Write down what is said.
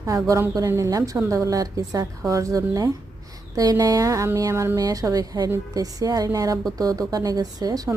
গরম করে নিলাম সন্ধ্যাবেলা আর কি চা খাওয়ার জন্যে। তো এই নাইয়া আমি আমার মেয়ে সবাই খাই নিতেছি। আর ইনায়ের আব্বু তো দোকানে গেছে।